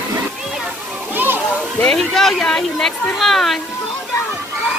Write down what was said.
There he go, y'all. He next in line.